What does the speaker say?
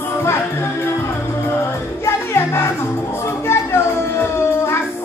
Yɛne yɛ mmarima together.